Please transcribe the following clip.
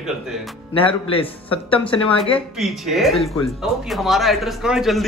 करते हैं। नेहरू प्लेस, सत्यम सिनेमा के पीछे। बिल्कुल। तो कि हमारा एड्रेस कहाँ है जल्दी।